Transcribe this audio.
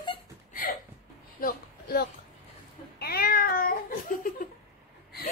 Look, look.